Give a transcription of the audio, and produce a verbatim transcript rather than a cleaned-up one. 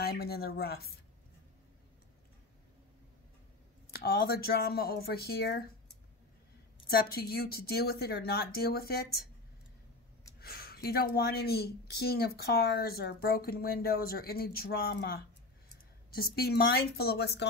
Diamond in the rough. All the drama over here, it's up to you to deal with it or not deal with it. You don't want any king of cars or broken windows or any drama. Just be mindful of what's going